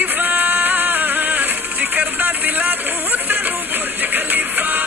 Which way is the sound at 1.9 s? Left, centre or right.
Right.